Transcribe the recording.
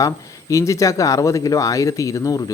ഇഞ്ചിച്ചാക്ക് 60 kilo 1200 രൂപ.